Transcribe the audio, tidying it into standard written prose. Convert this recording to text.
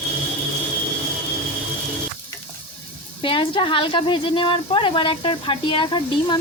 পেঁয়াজটা হালকা ভেজে নেওয়ার পর এবার একটা ফাটিয়ে রাখা ডিম আমি